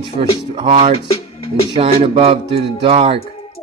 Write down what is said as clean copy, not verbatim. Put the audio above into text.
For hearts and shine above through the dark.